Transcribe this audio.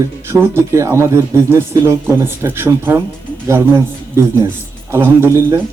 শুরুর দিকে আমাদের বিজনেস ছিল construction farm, garments business. আলহামদুলিল্লাহ।